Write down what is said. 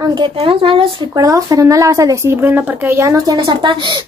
Aunque tengas malos recuerdos, pero no la vas a decir, Bruno, porque ya nos tienes harta.